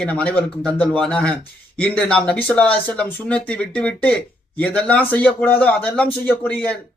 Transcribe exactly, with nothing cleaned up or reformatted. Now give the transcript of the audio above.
நம் அனைவருக்கும் தந்தல்வானாக. இன்று நாம் நபி ஸல்லல்லாஹு அலைஹி வஸல்லம் சுன்னத்தை விட்டுவிட்டு எதெல்லாம் செய்யக்கூடாதோ அதெல்லாம் செய்யக்கூடிய.